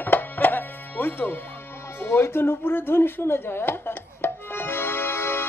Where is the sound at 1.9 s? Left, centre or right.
Left.